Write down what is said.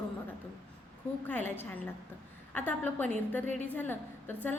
बघा तुम्ही, खूप खायला छान लागतं. आता आपलं पनीर तर रेडी झालं, तर चला.